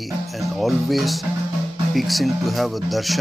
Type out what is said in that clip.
And always peeks in to have a darshan.